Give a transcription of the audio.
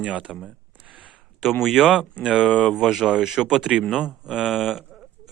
Тому я вважаю, що потрібно.